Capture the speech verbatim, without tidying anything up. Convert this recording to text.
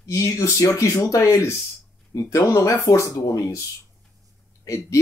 E o Senhor que junta eles. Então não é força do homem isso. É Deus.